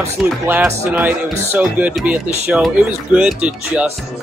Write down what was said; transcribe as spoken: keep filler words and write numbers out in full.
Absolute blast tonight. It was so good to be at the show. It was good to just